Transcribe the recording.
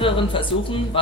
Mehreren Versuchen war